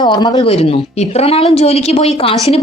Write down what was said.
ഓർമ്മകൾ വരുന്നു. ഇത്രനാളും ജോലിക്ക് പോയി കാശിന്.